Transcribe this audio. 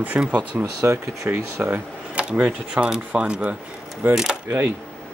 Trimpots in the circuitry, so I'm going to try and find the vertical. Hey.